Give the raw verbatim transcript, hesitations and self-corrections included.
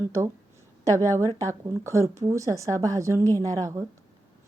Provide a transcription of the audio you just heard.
तो तव्यावर टाकून खरपूस असा भाजून घेणार आहोत.